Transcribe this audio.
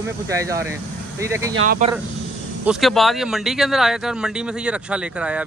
में पहुँचाए जा रहे हैं। तो ये देखें यहाँ पर, उसके बाद ये मंडी के अंदर आए थे और मंडी में से ये रिक्शा लेकर आया।